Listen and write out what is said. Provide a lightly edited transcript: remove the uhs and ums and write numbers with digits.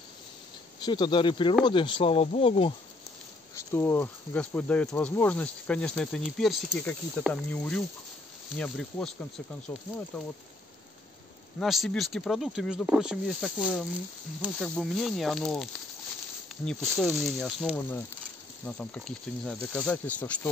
Все это дары природы, слава Богу, что Господь дает возможность. Конечно, это не персики какие-то там, не урюк, не абрикос, в конце концов. Но это вот наш сибирский продукт. И, между прочим, есть такое, ну, как бы мнение, оно не пустое мнение, основано на там каких-то, не знаю, доказательствах, что